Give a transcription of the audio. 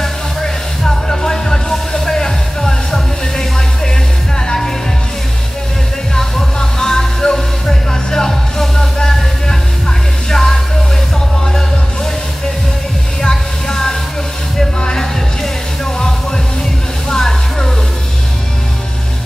My friend, not for the money, no, I do it for the fam. Cause something that ain't like this that I can't achieve. Anything I put my mind to, raise myself from the bottom, yeah, I can try to. It's all part of the plan, and maybe I can guide you. If I had the chance, no, I wouldn't even lie. True.